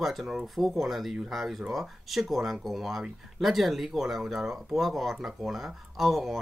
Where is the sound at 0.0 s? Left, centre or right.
Centre.